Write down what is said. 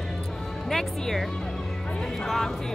Next year, it's gonna be bomb too.